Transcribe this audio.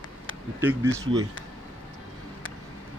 We take this way.